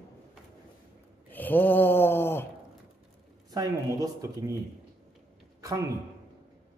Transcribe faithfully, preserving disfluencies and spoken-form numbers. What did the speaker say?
はあ。最後戻すときに、簡易。